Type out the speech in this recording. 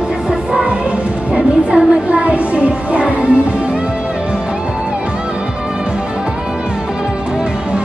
จะสดใส แค่มีเธอมาใกล้ชิดกัน